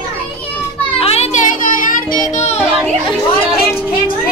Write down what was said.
अरे दे दो यार, दे दो।